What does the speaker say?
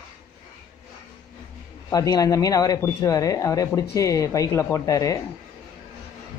பார்த்தீங்களா, இந்த மீன் அவரே பிடிச்சிருவார். அவரே பிடிச்சி பைக்குள்ளே போட்டார்.